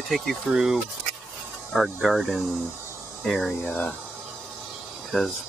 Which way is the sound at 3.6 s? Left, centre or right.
Left.